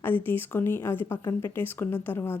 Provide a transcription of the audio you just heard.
అది తీసుకొని అది పక్కన పెట్టేసుకున్న తర్వాత.